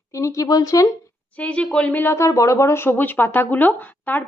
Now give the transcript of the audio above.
তিনি কি বলছেন? সেই যে কলমিলতার বড় বড় সবুজ পাতাগুলো, তার